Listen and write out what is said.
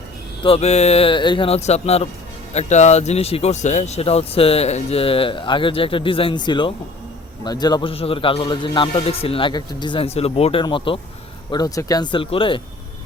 তবে এইখানে হচ্ছে আপনার একটা জিনিসই করছে, সেটা হচ্ছে যে আগের যে একটা ডিজাইন ছিল, জেলা প্রশাসকের কার্যালয়ের যে নামটা দেখছিলেন, আগে একটা ডিজাইন ছিল বোর্ডের মতো, ওটা হচ্ছে ক্যান্সেল করে।